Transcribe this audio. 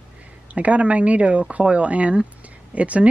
I got a magneto coil in. It's a new